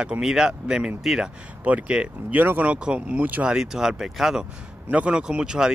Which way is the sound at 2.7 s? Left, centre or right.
Right.